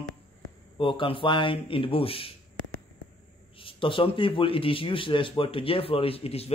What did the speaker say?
Or can find in the bush. To some people it is useless, but to J Flourish it is